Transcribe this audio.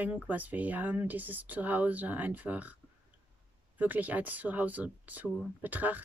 Was wir hier haben, dieses Zuhause einfach wirklich als Zuhause zu betrachten.